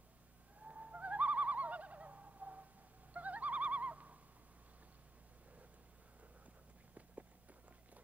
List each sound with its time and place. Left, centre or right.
0.7 s bird: right
3.1 s owl: right